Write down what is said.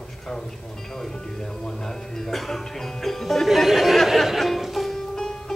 Carlos Montoya to do that one night, figured I could too.